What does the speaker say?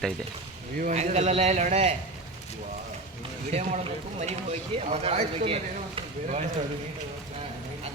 ಇದೆ. ಹಂಗಲ್ಲ ನೋಡೆ, ವಿಡಿಯೋ ಮಾಡಬೇಕು, ಮನೆಗೆ ಹೋಗಿ ಮಾತಾಡೋದ್ರ ಬಗ್ಗೆ.